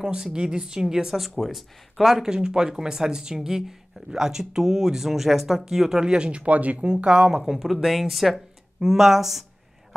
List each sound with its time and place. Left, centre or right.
0.0 s speech: centre
7.5 s speech: centre